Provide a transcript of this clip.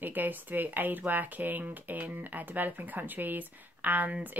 It goes through aid working in developing countries, and